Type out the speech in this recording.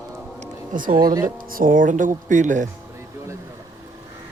സോഡന്റെ കുപ്പിയില്ലേ?